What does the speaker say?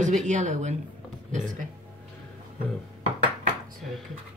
Was a bit yellow when yesterday. Oh. It's very good.